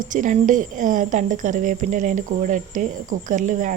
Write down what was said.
രണ്ട് തണ്ട് കറിവേപ്പിന്റെ ഇല അതിന്റെ കൂടെ ഇട്ട് കുക്കറിൽ.